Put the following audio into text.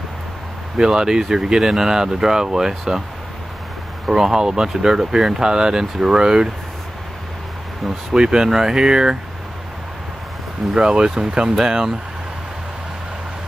Be a lot easier to get in and out of the driveway. So we're gonna haul a bunch of dirt up here and tie that into the road. Gonna sweep in right here. And the driveway's gonna come down.